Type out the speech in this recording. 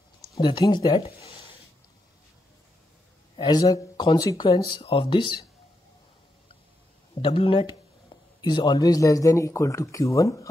The things that as a consequence of this, Wnet is always less than equal to Q1.